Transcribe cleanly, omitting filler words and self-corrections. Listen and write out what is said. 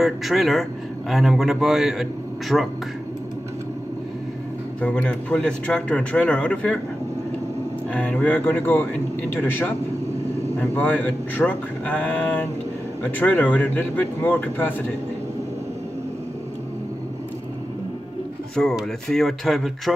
Trailer, and I'm going to buy a truck. So I'm going to pull this tractor and trailer out of here, and we are going to go into the shop and buy a truck and a trailer with a little bit more capacity. So let's see what type of truck.